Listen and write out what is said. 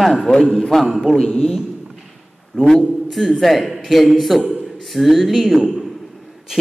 佛以放波罗夷，如自在天寿16。